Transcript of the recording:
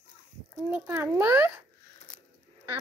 Ini karena.